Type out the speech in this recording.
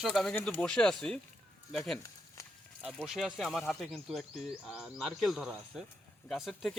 দর্শক, আমি কিন্তু বসে আছি, দেখেন বসে আছি, আমার হাতে কিন্তু একটি নারকেল ধরা আছে গাছের থেকে।